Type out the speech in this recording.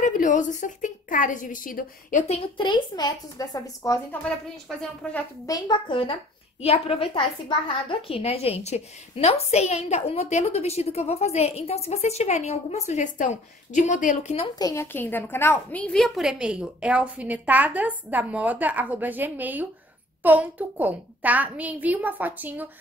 Maravilhoso, isso aqui tem cara de vestido. Eu tenho 3 metros dessa viscose, então vai dar pra gente fazer um projeto bem bacana e aproveitar esse barrado aqui, né, gente? Não sei ainda o modelo do vestido que eu vou fazer, então se vocês tiverem alguma sugestão de modelo que não tem aqui ainda no canal, me envia por e-mail, é alfinetadasdamoda@gmail.com, tá? Me envia uma fotinho